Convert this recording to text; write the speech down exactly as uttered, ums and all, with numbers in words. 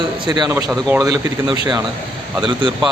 ശരിയാണ്, പക്ഷെ അത് കോടതിയിലൊക്കെ ഇരിക്കുന്ന വിഷയമാണ്. അതിൽ തീർപ്പ്.